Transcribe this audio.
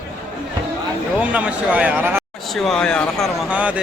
ఓం నమ శివాయ, హర శివాయ, హర హర మహాదేవ.